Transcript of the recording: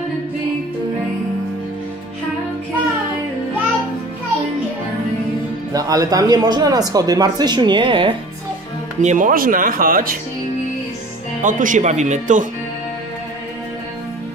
No ale tam nie można na schody. Marcysiu, nie. Nie można, chodź. O, tu się bawimy, tu.